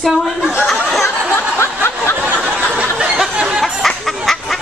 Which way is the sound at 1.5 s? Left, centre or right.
Left.